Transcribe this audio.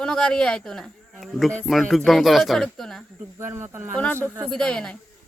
কোনো গাড়ি আইতো না। মানে ঢুকবার মতো রাস্তা নেই। ঢুকতো না, ঢুকবার মতন কোনো সুবিধাই নাই।